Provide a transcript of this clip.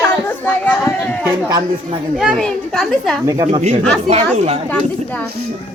কান্দিস না কিন্তু। কান্দিস না। মেকআপ নষ্ট হয়ে যাবে। আসি, আসি, কান্দিস না।